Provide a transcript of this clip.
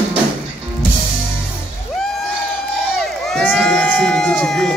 That's how y'all sing to get your girl.